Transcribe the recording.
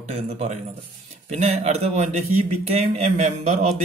എന്ന് പറയുന്നത്. പിന്നെ അടുത്ത point, he became a member of the